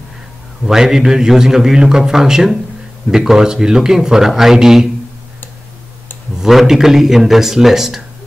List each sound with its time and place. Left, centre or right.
0.7 s a man's voice: centre
6.4 s a man's voice: centre